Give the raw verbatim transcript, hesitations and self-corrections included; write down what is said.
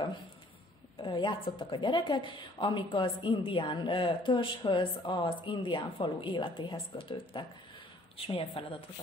játszottak a gyerekek, amik az indián törzshöz, az indián falu életéhez kötődtek. És milyen feladatokat?